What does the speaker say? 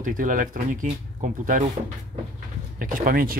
I tyle elektroniki, komputerów, jakiejś pamięci.